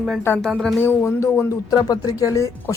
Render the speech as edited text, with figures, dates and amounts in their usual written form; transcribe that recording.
ಅಂತಂದರೆ ನೀವು ಒಂದು ಒಂದು ಉತ್ತರ ಪತ್ರಿಕೆಯಲ್ಲಿ.